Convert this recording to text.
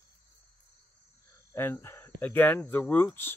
And again, the roots.